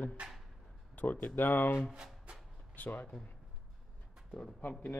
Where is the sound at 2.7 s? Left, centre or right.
Left.